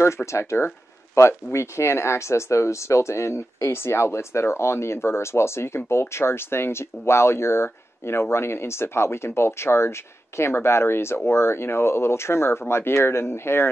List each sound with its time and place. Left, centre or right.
0.0 s speech: left